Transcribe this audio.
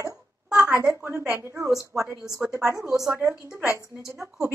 বা আদার কোনো ব্র্যান্ডেরও rose water use করতে পারো। রোজ ওয়াটারও কিন্তু ড্রাই স্কিনের জন্য খুবই